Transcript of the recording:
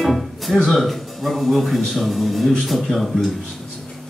Here's a Robert Wilkins song called New Stockyard Blues.